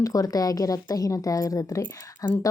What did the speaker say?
ಕೊರತೆಯಾಗಿ ರಕ್ತಹೀನತೆ ಆಗಿರ್ತೈತೆ ರೀ. ಅಂಥ.